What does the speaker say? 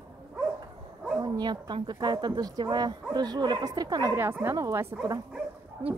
О нет, там какая-то дождевая рыжуля. Посмотри-ка, она грязная, а ну вылазь оттуда. Не.